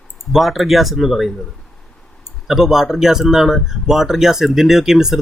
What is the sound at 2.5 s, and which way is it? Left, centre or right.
Speech, centre.